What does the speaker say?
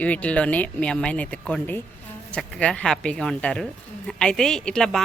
వీటిల్లోనే మీ అమ్మాయిని ఎత్తుక్కోండి, చక్కగా హ్యాపీగా ఉంటారు. అయితే ఇట్లా.